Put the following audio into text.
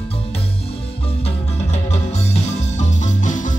(no speech)